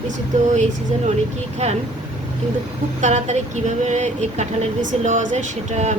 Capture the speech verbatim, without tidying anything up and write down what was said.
বিচি তো এই সিজনে অনেকেই খান, কিন্তু খুব তাড়াতাড়ি কিভাবে এই কাঁঠালের বিচি লওয়া যায় সেটা।